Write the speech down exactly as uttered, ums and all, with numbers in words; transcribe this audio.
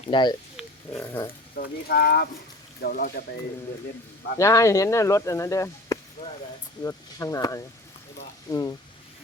ได้อ่าฮะ สวัสดีครับ เดี๋ยวเราจะไปเดินเล่นบ้าน อย่าให้เห็นนะรถอันนั้นเด้อ รถข้างหน้าเนี่ยอืม